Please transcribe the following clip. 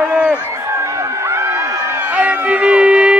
Allez, Émilie.